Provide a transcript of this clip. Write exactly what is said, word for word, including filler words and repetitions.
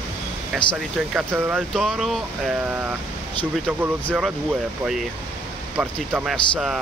È salito in cattedra il Toro, eh, subito con lo zero a due, poi partita messa.